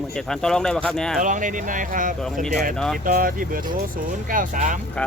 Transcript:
7,000ต่อรองได้ป่ะครับเนี่ย ต่อรองได้นิดหน่อยครับ ต่อรองได้นิดหน่อยเนาะ ติดต่อที่เบอร์โทร 093 ครับ